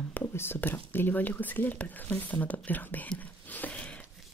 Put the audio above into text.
Questo però li voglio consigliare perché secondo me stanno davvero bene.